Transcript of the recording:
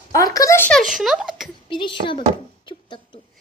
Arkadaşlar, şuna bakın. Bir de şuna bakın. Çok tatlı.